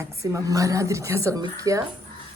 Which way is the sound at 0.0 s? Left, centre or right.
Right.